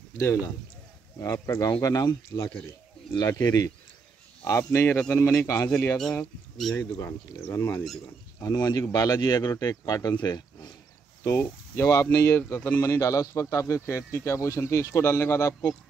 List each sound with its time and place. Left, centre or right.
0.2 s speech: left
4.5 s speech: left
5.3 s speech: left
6.6 s speech: centre
7.0 s speech: left
8.4 s speech: left
11.2 s speech: left